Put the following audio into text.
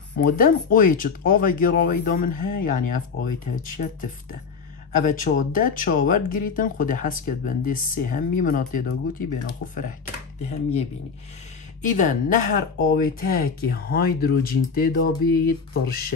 Madem OH di avekê raweyî da min heye, yanî ev awête çi ye? Tifte. Ev e çawa de çawa werdigirîtin Xwedê hez ket bendê sê hemî min a tê da gotî bêhna xwe fireh ket. Dê hemiyê bînî. Îden ne her awêteyekê haydrojîn tê da bî tirş.